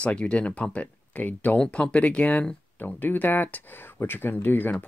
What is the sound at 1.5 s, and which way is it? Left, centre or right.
Speech, centre.